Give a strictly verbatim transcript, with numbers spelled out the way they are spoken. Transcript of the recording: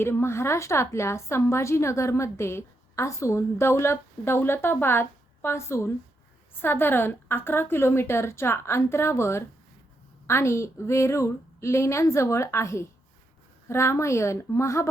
महाराष्ट्रातल्या संभाजीनगरमध्ये असून दौलत दौलताबादपासून साधारण अकरा किलोमीटरच्या अंतरावर आणि वेरूळ लेण्यांजवळ आहे. रामायण, महाभारत.